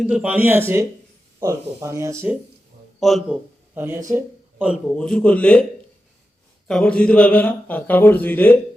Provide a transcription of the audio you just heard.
কিন্তু পানি আছে অল্প, পানি আছে অল্প, পানি আছে অল্প। উজু করলে কাপড় ধুইতে পারবে না, আর কাপড় ধুইলে।